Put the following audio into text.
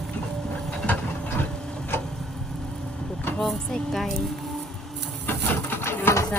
ขุดคลองไส้ไก่ น้ำใส